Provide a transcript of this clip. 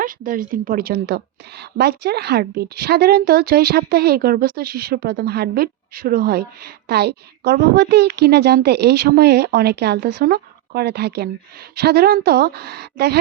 10 দিন পর্যন্ত। বাচ্চার হার্টবিট সাধারণত 6 সপ্তাহে গর্ভস্থ শিশুর প্রথম হার্টবিট শুরু হয়। তাই গর্ভবতী কিনা জানতে এই সময়ে অনেকে আলট্রাসাউন্ড করে থাকেন। সাধারণত দেখা।